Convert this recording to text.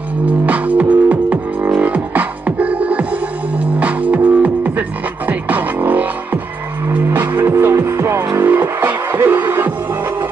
System take over. Hatred is so strong. Keep hatred.